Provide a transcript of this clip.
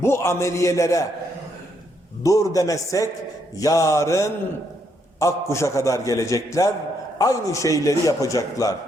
Bu ameliyelere dur demezsek yarın Akkuş'a kadar gelecekler, aynı şeyleri yapacaklar.